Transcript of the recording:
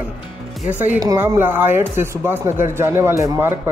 ऐसा ही एक मामला आयट से सुभाष नगर जाने वाले मार्ग पर।